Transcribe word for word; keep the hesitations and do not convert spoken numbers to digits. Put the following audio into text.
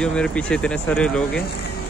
जो मेरे पीछे इतने सारे लोग हैं।